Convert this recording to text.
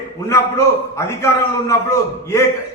ఉన్నప్పుడు, అధికారంలో ఉన్నప్పుడు ఏ